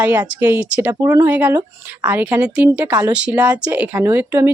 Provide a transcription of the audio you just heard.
তাই আজকে এই ইচ্ছেটা পূরণ হয়ে গেল। আর এখানে তিনটে কালো শিলা আছে, এখানেও একটু আমি।